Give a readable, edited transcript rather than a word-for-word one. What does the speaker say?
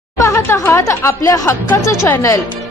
पाहत आहात आपल्या हक्काचं चॅनल.